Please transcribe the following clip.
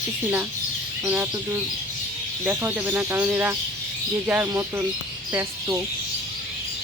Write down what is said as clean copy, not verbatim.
পারতেছি না, কারণ এত দূর দেখাও যাবে না, কারণ এরা যে যার মতন ব্যস্ত।